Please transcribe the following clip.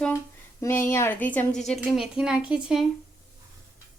મેં અહીંયા અડધી ચમચી જેટલી મેથી નાખી છે.